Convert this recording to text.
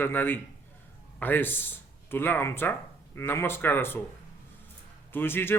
करणारी आहेस, तुला आमचा नमस्कार असो. तुळशीचे.